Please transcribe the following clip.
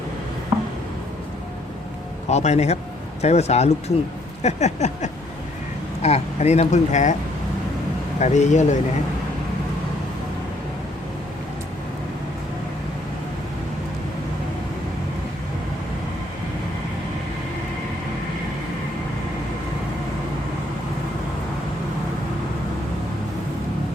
ขออภัยนะครับ ใช้ภาษาลูกทุ่ง อ่ะอันนี้น้ำผึ้งแท้ ใส่ไปเยอะๆเลยนะฮะ